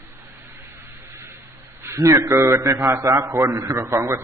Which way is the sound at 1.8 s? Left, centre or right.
Right.